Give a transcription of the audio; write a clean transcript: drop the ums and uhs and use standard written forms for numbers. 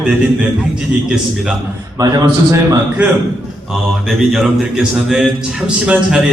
내딛는 행진이 있겠습니다. 마지막 순서인 만큼 내빈 여러분들께서는 잠시만 자리에.